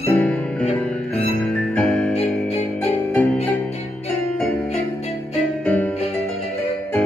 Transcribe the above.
(no speech)